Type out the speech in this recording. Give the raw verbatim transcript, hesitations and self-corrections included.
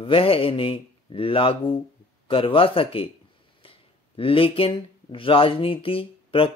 वह इन्हें लागू करवा सके। लेकिन राजनीति।